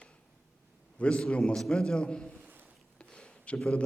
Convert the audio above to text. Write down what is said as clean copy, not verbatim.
Висловів мас-медіа чи передачі.